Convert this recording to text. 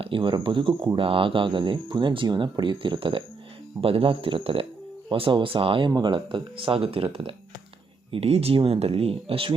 ಇವರ ಬದುಕು ಕೂಡ ಆಗಾಗಲೇ ಪುನರ್ಜೀವನ ಪಡೆಯುತ್ತಿರುತ್ತದೆ, ಬದಲಾಗ್ತಿರುತ್ತದೆ, ಹೊಸ ಹೊಸ ಆಯಾಮಗಳತ್ತ ಸಾಗುತ್ತಿರುತ್ತದೆ. ಇಡೀ ಜೀವನದಲ್ಲಿ ಅಶ್ವಿನ್.